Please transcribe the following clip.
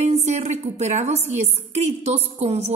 Ser recuperados y escritos conforme.